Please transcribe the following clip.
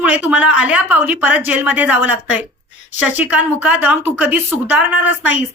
तुम्हाला आल्या पावली परत जेलमध्ये जावं लागतंय. शशिकांत मुकादम, तू कधी सुधारणारच नाहीस.